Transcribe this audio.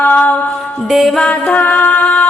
देवा धाव.